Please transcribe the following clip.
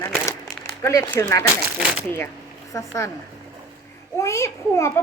นั่นแหละก็เรียกเชลนัทนั่นแหละกูเพียสั้นๆอุ้ยผัว